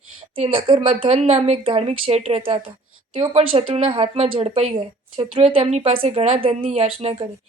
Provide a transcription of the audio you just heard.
તે નગરમાં ધન નામે એક ધાર્મિક શેઠ રહેતા હતા. તેઓ પણ શત્રુના હાથમાં ઝડપાઈ ગયા. શત્રુએ તેમની પાસે ઘણા ધનની યાચના કરી.